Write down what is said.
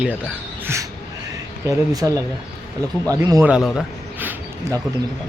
आता कैऱ्या दिसायला लागल्या. त्याला खूप आधी मोहर आला होता. दाखवतो मी तुम्हाला.